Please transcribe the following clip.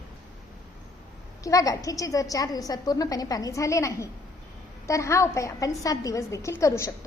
किंवा गाठीचे जर 4 दिवसात पूर्णपणे पाणी झाले नाही तर हा उपाय आपण 7 दिवस देखील करू शकतो.